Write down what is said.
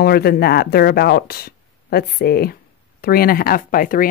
Than that. They're about, let's see, 3.5 by 3.